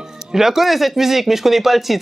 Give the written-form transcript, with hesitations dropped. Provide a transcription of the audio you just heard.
Je la connais cette musique, mais je connais pas le titre.